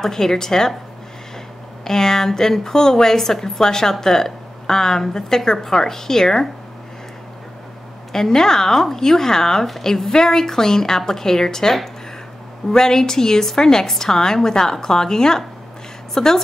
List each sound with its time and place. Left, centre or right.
0.0 s a woman's voice: centre
1.9 s a woman's voice: centre
8.1 s a woman's voice: centre
12.7 s a woman's voice: centre